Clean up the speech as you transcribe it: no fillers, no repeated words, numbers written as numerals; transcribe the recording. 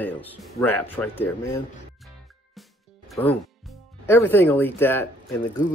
Nails. Wraps right there, man. Boom. Everything will eat that, and the Goo.